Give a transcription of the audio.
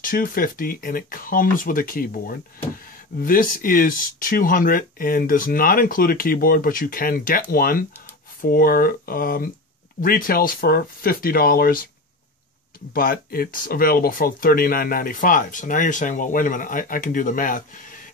$250 and it comes with a keyboard. This is $200 and does not include a keyboard, but you can get one for retails for $50, but it's available for $39.95. So now you're saying, well, wait a minute, I can do the math.